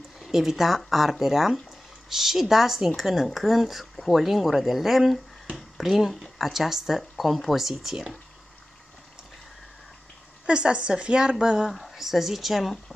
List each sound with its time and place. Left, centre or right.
0.2 s speech: centre
10.4 s a woman's voice: centre